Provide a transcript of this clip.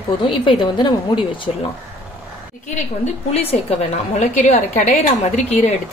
போதும். இப்போ இதை வந்து நம்ம மூடி வச்சிடலாம். இந்த கீரைக்கு வந்து புளி சேர்க்க வேணாம். முளைக்கீரையோ அரை கடையிற மாதிரி கீரை எடுத்து.